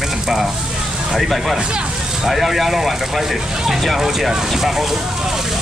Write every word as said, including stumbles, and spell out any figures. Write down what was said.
免两百哦，来一百块来，来要鸭肉丸的快点，真正好食，一百块。